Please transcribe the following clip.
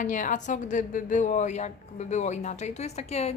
A co gdyby było, jakby było inaczej? Tu jest takie.